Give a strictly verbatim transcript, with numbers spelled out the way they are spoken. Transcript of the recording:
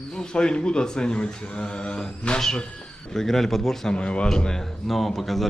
Ну, свою не буду оценивать. Наши проиграли подбор, самое важное, но показали.